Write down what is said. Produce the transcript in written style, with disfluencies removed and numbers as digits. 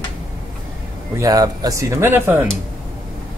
We have acetaminophen.